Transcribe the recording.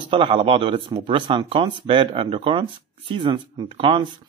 مصطلح على بعضه اسمه pros and cons، bad and cons، seasons and cons.